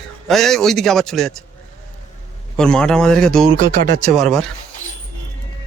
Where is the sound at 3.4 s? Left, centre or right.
Right.